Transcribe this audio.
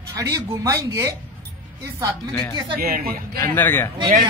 छड़ी घुमाएंगे इस साथ में, देखिए सर अंदर गया।